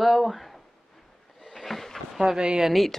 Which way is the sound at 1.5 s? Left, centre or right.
Centre.